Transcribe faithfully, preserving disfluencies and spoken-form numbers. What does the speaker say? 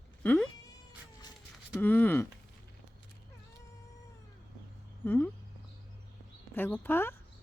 응? 응. 응? 배고파?